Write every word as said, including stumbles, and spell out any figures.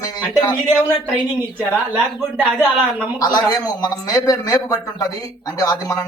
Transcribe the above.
అంటే మీరేమన్నా ట్రైనింగ్ ఇచ్చారా, లేకపోతే అదే అలా నమ్మకం? అలాగేమో మనం మేపే మేపు బట్టి ఉంటది. అంటే అది మన.